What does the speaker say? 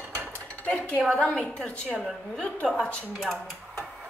Perché vado a metterci, allora, prima di tutto accendiamo.